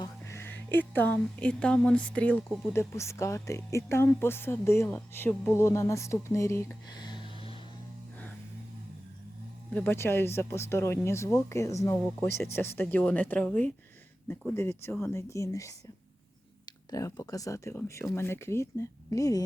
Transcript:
І там он стрілку буде пускати, і там посадила, щоб було на наступний рік. Вибачаюсь за посторонні звуки, знову косяться стадіони трави, нікуди від цього не дінешся. Треба показати вам, що в мене квітне. Лілії.